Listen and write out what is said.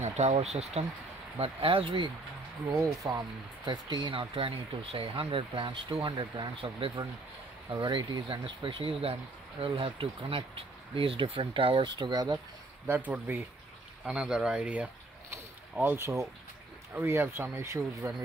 A tower system, but as we go from 15 or 20 to say 100 plants, 200 plants of different varieties and species, then we'll have to connect these different towers together. That would be another idea. Also, we have some issues when